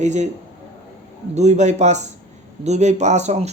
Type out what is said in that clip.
এই যে 2/5, 2/5 অংশ।